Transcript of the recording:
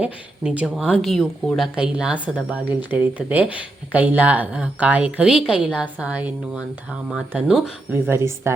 ನಿಜವಾಗಿಯೂ ಕೂಡ ಕೈಲಾಸದ ಬಾಗಿಲು ತೆರೀತದೆ. ಕಾಯಕವೇ ಕೈಲಾಸ ಎನ್ನುವಂತಹ ಮಾತನ್ನು ವಿವರಿಸ್ತಾ.